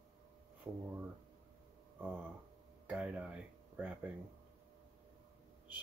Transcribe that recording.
for Gaidai wrapping.